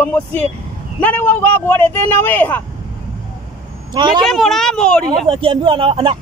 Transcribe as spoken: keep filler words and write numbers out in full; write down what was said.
Mũciĩ na rĩu auga ũguo rĩ, thĩna wĩha? Nĩkĩ mũramũria? Alafu akiambiwa na, na.